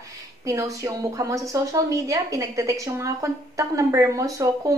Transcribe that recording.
Pinost yung mukha mo sa social media, pinagte-text yung mga contact number mo. So, kung